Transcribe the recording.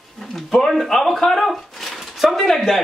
Burned avocado? Something like that.